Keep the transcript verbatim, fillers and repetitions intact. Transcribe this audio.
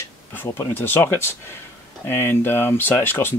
before putting them into the sockets, and um, so it's got some